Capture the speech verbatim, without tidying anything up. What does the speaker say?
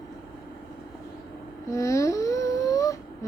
Hmm.